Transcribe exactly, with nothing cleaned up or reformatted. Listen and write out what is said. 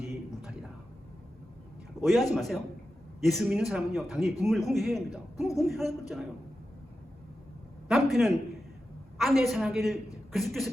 못하리라. 오해하지 마세요. 예수 믿는 사람은요, 당연히 부모를 공경해야 합니다. 부모 공경하라고 그랬잖아요. 남편은 아내 사랑하기를 그리스도께서.